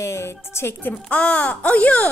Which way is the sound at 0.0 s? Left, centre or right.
Left.